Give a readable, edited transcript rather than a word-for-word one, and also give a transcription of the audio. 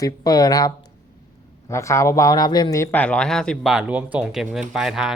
Flipper นะครับ ราคาเบาๆนะครับเล่มนี้ 850 บาท รวมส่งเก็บเงินปลายทาง